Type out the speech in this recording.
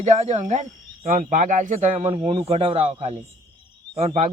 જવા દો અંગાત, તમને ભાગ આલશે, તમે મને હોનું કઢાવરાવો ખાલી, તમને ભાગ.